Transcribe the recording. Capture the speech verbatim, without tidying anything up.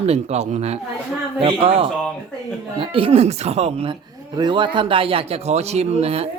หนึ่งกล่องนะฮะ แล้วก็ ซอง นะอีกหนึ่งซองนะหรือว่าท่านใดอยากจะขอชิมนะฮะ